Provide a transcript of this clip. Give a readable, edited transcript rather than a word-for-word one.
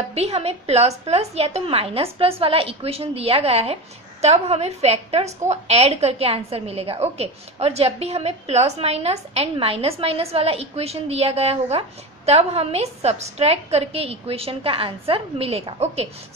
जब भी हमें प्लस प्लस या तो माइनस प्लस वाला इक्वेशन दिया गया है तब हमें फैक्टर्स को ऐड करके आंसर मिलेगा। ओके, और जब भी हमें plus minus and minus minus वाला इक्वेशन दिया गया होगा तब हमें सब्सट्रैक्ट करके इक्वेशन का आंसर मिलेगा। ओके।